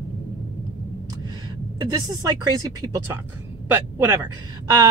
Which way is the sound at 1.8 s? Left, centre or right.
Centre.